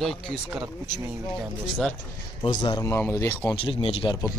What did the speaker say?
243 ming yurgan do'stlar. O'zlari nomida dehqonchilik, Mejgar.